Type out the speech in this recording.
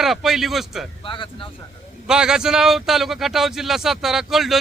पहिली गोष्ट. बागाचं नाव सांगा. बागाचं नाव तालुका खटाव, जिल्हा सातारा, कलेढोण.